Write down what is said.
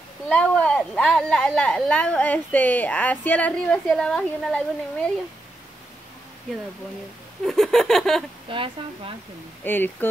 Lago, hacia arriba, hacia abajo y una laguna en medio. Yo no puedo. Todas son fáciles. El